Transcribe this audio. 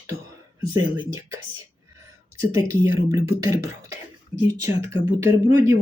То зелень якась. Це такі я роблю бутерброди. Дівчатка, бутербродів.